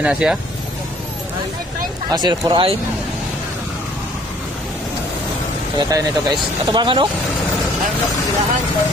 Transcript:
Na siya. Ah, 04I. Kaya tayo nito guys. Atubangan oh.